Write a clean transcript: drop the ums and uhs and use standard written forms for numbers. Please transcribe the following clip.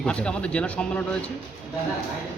আজকে আমাদের জেলা সম্মেলন রয়েছে।